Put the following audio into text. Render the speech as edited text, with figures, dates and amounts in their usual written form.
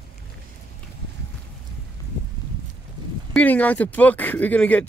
Reading out the book, we're gonna get